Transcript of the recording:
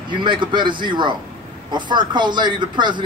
You'd make a better zero. Or fur coat lady, the president.